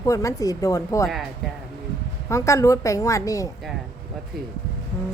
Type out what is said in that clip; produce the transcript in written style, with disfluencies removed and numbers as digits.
พูดมันสิโดนโพด จ้าจ้าแม่น ของก็รุดไปงวดนี้ จ้าบ่ถือ